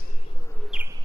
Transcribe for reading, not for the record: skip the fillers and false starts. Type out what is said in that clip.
(no speech)